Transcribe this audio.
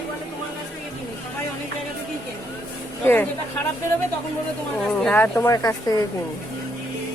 তোমার কাছ থেকে কিনি, সবাই অনেক জায়গা থেকেই কেনে। কে? যেটা খারাপ বেরোবে তখন বলবে তোমার কাছ থেকে। হ্যাঁ, তোমার কাছ থেকে কিনি।